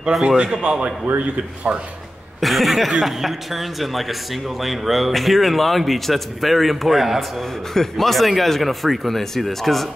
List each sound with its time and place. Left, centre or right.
0.1 s speech: centre
0.7 s speech: centre
2.4 s speech: centre
7.2 s speech: centre